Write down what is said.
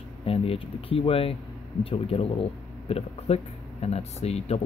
and the edge of the keyway until we get a little bit of a click, and that's the double